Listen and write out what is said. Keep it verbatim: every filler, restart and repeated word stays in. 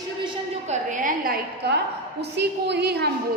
Distribution जो कर रहे हैं लाइट का, उसी को ही हम बोलते।